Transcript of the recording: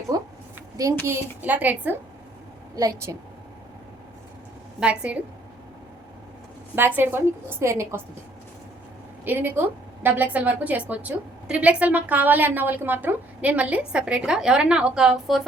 దీనికి ఇలా థ్రెడ్స్ ఇలా ఇచ్చాను. బ్యాక్ సైడ్ కూడా మీకు స్క్వేర్ నెక్ వస్తుంది. ఇది మీకు XXL వరకు చేసుకోవచ్చు. XXXL మాకు కావాలి అన్న వాళ్ళకి మాత్రం నేను మళ్ళీ సెపరేట్గా ఎవరన్నా ఒక 4.